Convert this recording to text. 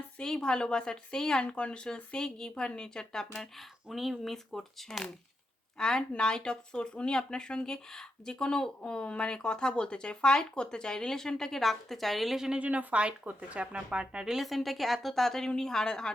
সেই ভালোবাসার, সেই আনকন্ডিশনাল, সেই গিভার নেচারটা আপনার উনি মিস করছেন। And night of swords, উনি আপনার সঙ্গে যে কোনো মানে কথা বলতে চায়, ফাইট করতে চায়, রিলেশনটাকে রাখতে চায়, রিলেশনের জন্য ফাইট করতে চায় আপনার পার্টনার। রিলেশনটাকে এত তাড়াতাড়ি উনি হারা।